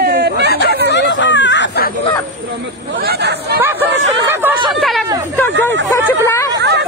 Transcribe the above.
Baxın, üstümüzə qoşun töküblər.